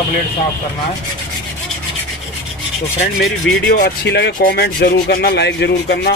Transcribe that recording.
Blade साफ करना है। तो फ्रेंड मेरी वीडियो अच्छी लगे कमेंट ज़रूर करना, लाइक ज़रूर करना।